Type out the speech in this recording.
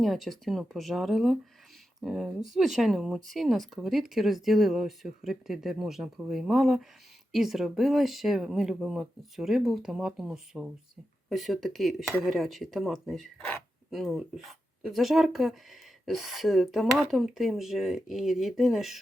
А частину пожарила. Звичайно, в муці на сковорідці розділила ось хребти, де можна, повиймала. І зробила ще, ми любимо цю рибу в томатному соусі. Ось такий ще гарячий томатний, ну, зажарка з томатом тим же. І єдине, що